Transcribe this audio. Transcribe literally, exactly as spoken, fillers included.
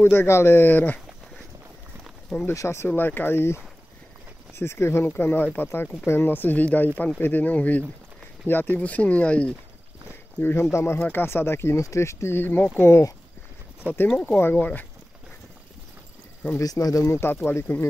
Cuida, galera. Vamos deixar seu like aí. Se inscreva no canal aí pra estar acompanhando nossos vídeos aí, pra não perder nenhum vídeo. E ativa o sininho aí. E hoje vamos dar mais uma caçada aqui nos trechos de mocó. Só tem mocó agora. Vamos ver se nós damos um tatu ali com o